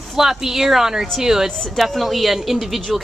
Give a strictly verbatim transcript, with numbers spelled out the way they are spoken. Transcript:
Floppy ear on her too. It's definitely an individual.